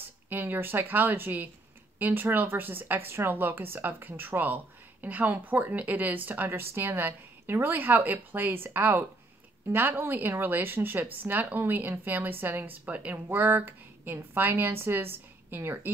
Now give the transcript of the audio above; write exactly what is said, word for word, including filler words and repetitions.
In your psychology, internal versus external locus of control, and how important it is to understand that, and really how it plays out, not only in relationships, not only in family settings, but in work, in finances, in your